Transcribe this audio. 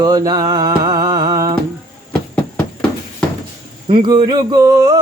নাম। গুরু গো।